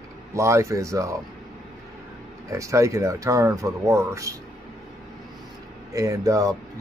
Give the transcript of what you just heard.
Life has taken a turn for the worse. And